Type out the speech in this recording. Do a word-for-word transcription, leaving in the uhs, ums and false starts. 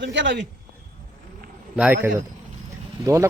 तुम्ही केला बी? नाही काय जात दोनला.